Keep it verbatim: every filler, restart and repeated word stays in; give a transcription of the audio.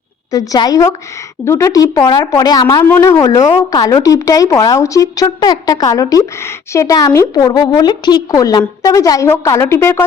তো যাই হোক, দুটো টিপ পরার পরে আমার মনে হলো কালো টিপটাই পরা উচিত, ছোট্ট একটা কালো টিপ, সেটা আমি পরবো বলে ঠিক করলাম। তবে যাই হোক, কালো টিপের কথা।